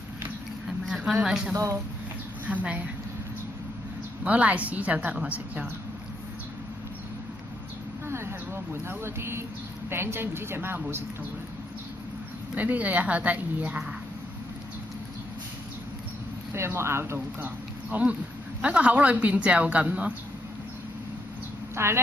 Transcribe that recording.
係咪啊？開唔開心？多。係咪啊？唔好賴屎就得喎，食咗。啊係喎，門口嗰啲餅仔唔知隻貓有冇食到咧？你呢個嘢好得意啊！佢有冇咬到㗎？我唔喺個口裏邊嚼緊咯。但係咧。